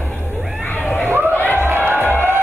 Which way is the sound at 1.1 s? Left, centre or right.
Right.